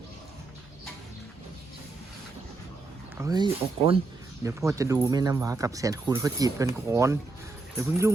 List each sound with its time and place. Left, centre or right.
3.2 s speech: centre